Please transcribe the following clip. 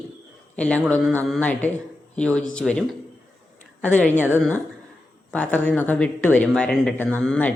എല്ലാം കൂടെ ഒന്ന് നന്നായിട്ട് യോജിച്ച് വരും. അത് കഴിഞ്ഞ് അതൊന്ന് പാത്രത്തിൽ നിന്നൊക്കെ വിട്ട് വരും, വരണ്ടിട്ട് നന്നായിട്ട്.